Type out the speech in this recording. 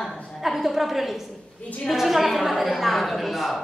Abito proprio lì, sì. Vicino alla fermata dell'autobus.